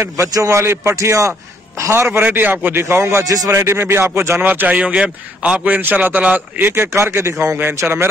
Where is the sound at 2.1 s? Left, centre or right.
Right.